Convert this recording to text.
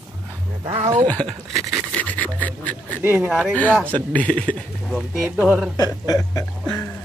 Nggak tahu. Sedih nih hari gua. Sedih. Belum tidur.